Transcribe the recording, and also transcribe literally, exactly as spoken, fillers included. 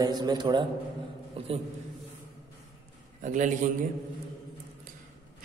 है इसमें थोड़ा। ओके, अगला लिखेंगे।